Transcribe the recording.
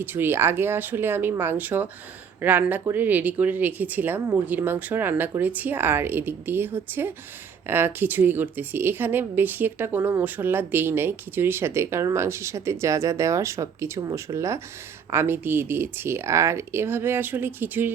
খিচুড়ি। আগে আসলে আমি মাংস রান্না করে রেডি করে রেখেছিলাম, মুরগির মাংস রান্না করেছি, আর এদিক দিয়ে হচ্ছে খিচুড়ি করতেছি। এখানে বেশি একটা কোনো মশলা দেই নাই খিচুড়ির সাথে, কারণ মাংসের সাথে যা যা দেওয়ার সব কিছু মশলা আমি দিয়ে দিয়েছি। আর এভাবে আসলে খিচুড়ি।